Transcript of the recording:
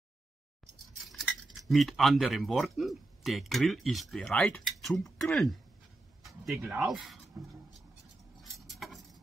Mit anderen Worten, der Grill ist bereit zum Grillen. Deckel auf.